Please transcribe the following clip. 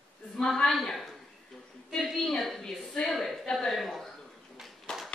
Змаганнях. Терпіння тобі, сили та перемог.